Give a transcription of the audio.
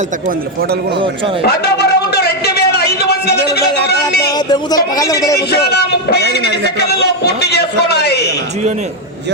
తక్కువ ఉంది, ఫోటోలు కూడా. 10వ రౌండ్ 2500 అడుగుల దూరాన్ని 9 నిమిషాల 38 సెకండ్లలో పూర్తి చేసుకున్నాయి. జియోని.